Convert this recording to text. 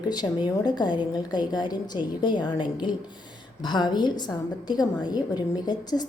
ക്ഷമയോടെ കാര്യങ്ങൾ കൈകാര്യം ചെയ്യുകയാണെങ്കിൽ ഭാവിയിൽ സാമ്പത്തികമായി ഒരു മികച്ച.